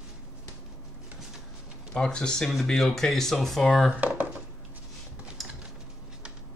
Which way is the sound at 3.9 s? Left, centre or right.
Right.